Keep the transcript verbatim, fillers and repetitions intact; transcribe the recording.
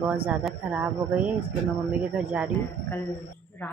बहुत ज़्यादा ख़राब हो गई है, इसलिए मैं मम्मी के घर जा रही हूँ। कल।